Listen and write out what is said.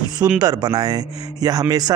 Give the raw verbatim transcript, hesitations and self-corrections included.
सुंदर बनाएं। यह हमेशा।